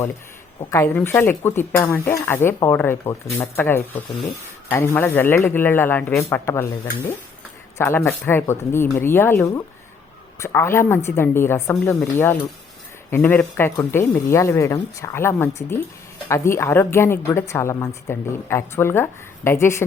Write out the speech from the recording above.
ఒక 5 నిమిషాలు ఎక్కువ తిప్పామంటే అదే పౌడర్ అయిపోతుంది, మెత్తగా అయిపోతుంది. దానికి మళ్ళీ జల్లెళ్ళు గిల్లెళ్ళు అలాంటివి ఏం పట్టబడలేదండి, చాలా మెత్తగా అయిపోతుంది. ఈ మిరియాలు చాలా మంచిదండి. రసంలో మిరియాలు, ఎండుమిరపకాయ కొంటే మిరియాలు వేయడం చాలా మంచిది. అది ఆరోగ్యానికి కూడా చాలా మంచిదండి. యాక్చువల్గా డైజెషన్.